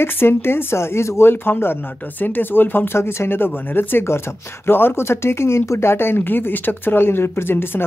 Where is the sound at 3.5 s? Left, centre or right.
Left.